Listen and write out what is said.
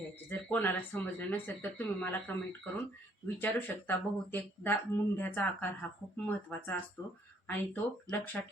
जर कोणाला समजलं नसेल तर तुम्ही मला कमेंट करून विचारू शकता. बहुतेकदा मुंढ्याचा आकार हा खूप महत्त्वाचा असतो आणि तो लक्षात.